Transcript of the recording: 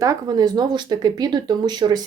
Так, вони знову ж таки підуть, тому що